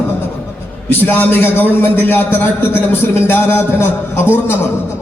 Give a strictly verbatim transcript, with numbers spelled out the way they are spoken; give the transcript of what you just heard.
ഇസ്ലാമിക ഗവൺമെന്റ് ഇല്ലാത്ത രാഷ്ട്രത്തിലെ മുസ്ലിമിന്റെ ആരാധന അപൂർണമാണ്.